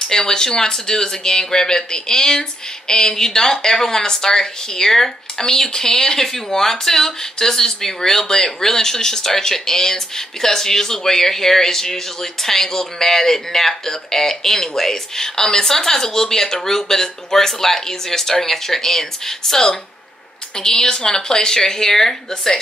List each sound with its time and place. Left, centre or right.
0.1 s speech: left
20.5 s speech: left